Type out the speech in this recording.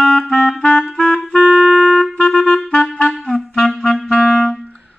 (no speech)